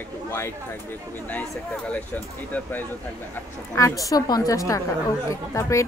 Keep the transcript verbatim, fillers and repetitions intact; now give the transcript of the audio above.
একটু হোয়াইট থাকবে, খুবই নাইস একটা কালেকশন। এটার প্রাইসও থাকবে আটশো আটশো পঞ্চাশ টাকা। ওকে, তারপরে।